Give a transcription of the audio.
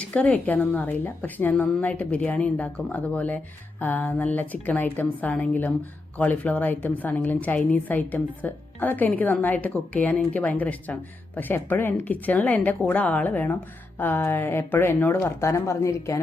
Fish curry വെക്കാനൊന്നും അറിയില്ല. പക്ഷെ ഞാൻ നന്നായിട്ട് ബിരിയാണി ഉണ്ടാക്കും. അതുപോലെ നല്ല ചിക്കൻ ഐറ്റംസ് ആണെങ്കിലും കോളിഫ്ലവർ ഐറ്റംസ് ആണെങ്കിലും ചൈനീസ് ഐറ്റംസ് അതൊക്കെ എനിക്ക് നന്നായിട്ട് കുക്ക് ചെയ്യാൻ എനിക്ക് ഭയങ്കര ഇഷ്ടമാണ്. പക്ഷേ എപ്പോഴും കിച്ചണിൽ എന്റെ കൂടെ ആൾ വേണം, എപ്പോഴും എന്നോട് വർത്തമാനം പറഞ്ഞിരിക്കാനും.